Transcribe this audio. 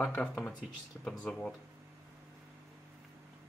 Так и автоматически под завод.